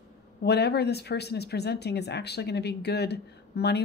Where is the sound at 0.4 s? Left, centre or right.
Left.